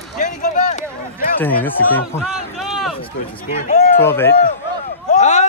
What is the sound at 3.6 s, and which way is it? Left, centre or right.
Speech, left.